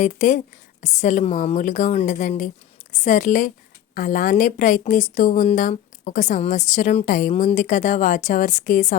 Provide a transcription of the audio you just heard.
అయితే అస్సలు మామూలుగా ఉండదండి. సర్లే అలానే ప్రయత్నిస్తూ ఉందాం. ఒక సంవత్సరం టైం ఉంది కదా వాచ్ అవర్స్కి.